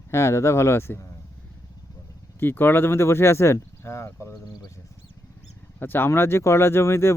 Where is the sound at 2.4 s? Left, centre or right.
Left.